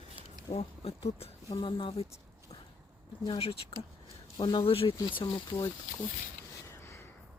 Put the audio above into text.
О, а тут вона навіть, бідняжечка. Вона лежить на цьому плодику.